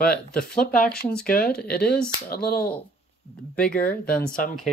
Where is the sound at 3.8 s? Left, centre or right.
Left.